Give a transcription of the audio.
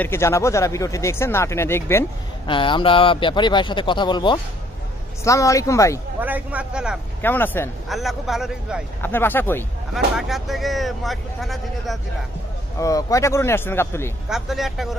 জানাবো, যারা ভিডিওটি দেখছেন না টেনে দেখবেন। আমরা ব্যাপারী ভাইয়ের সাথে কথা বলবো। আসসালামু আলাইকুম ভাই। ওয়ালাইকুম আসসালাম। কেমন আছেন? আল্লাহ খুব ভালো রেখেছে ভাই। আপনার বাসা কই? আমার বাসা থেকে মহেশপুর থানা, ঝিনাইদহ জেলা। ও, কয়টা গরু নিয়ে আসছেন গাবতলী? গাবতলী একটা গরু।